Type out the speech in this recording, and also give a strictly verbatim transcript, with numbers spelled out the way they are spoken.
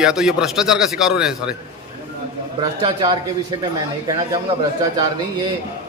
या तो ये भ्रष्टाचार का शिकार हो रहे हैं सारे। भ्रष्टाचार के विषय में मैं नहीं कहना चाहूँगा, भ्रष्टाचार नहीं, ये।